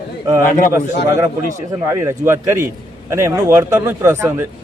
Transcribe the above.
એમની પાસે વાગરા પોલીસ સ્ટેશનમાં આવી રજૂઆત કરી અને એમનું વળતરનો જ પ્રસંગ.